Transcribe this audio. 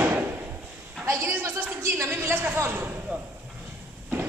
Θα γυρίζεις γνωστό στην Κίνα, μην μιλάς καθόλου.